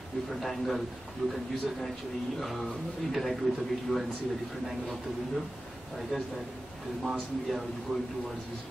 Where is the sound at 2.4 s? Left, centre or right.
Centre.